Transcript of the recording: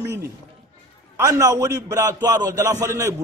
Mini. An na wodi bara to a rɔ dala falen na i bolo.